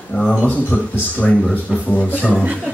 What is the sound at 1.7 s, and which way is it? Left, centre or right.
Speech, centre.